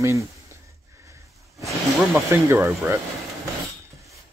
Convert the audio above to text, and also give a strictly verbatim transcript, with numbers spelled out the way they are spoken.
I mean, if I can run my finger over it,